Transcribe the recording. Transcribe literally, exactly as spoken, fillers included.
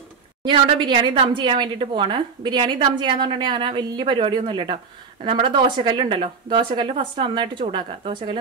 ഇനി നമ്മുടെ ബിരിയാണി ദം ചെയ്യാൻ വേണ്ടിയിട്ട് പോവാണ്. ബിരിയാണി ദം ചെയ്യാന്ന് പറഞ്ഞിട്ടുണ്ടെങ്കിൽ അങ്ങനെ വലിയ പരിപാടിയൊന്നുമില്ല കേട്ടോ. നമ്മുടെ ദോശക്കല്ലുണ്ടല്ലോ, ദോശക്കല്ല് ഫസ്റ്റ് നന്നായിട്ട് ചൂടാക്കുക. ദോശക്കല്ല്.